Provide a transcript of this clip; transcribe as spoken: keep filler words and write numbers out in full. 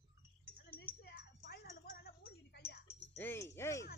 நல்லா நிறுத்தி பாயில் போது நல்லா மூடிக்கிட்டு கையா. ஏய் ஏய்.